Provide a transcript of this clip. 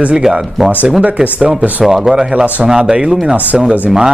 Desligado. Bom, a segunda questão, pessoal, agora relacionada à iluminação das imagens.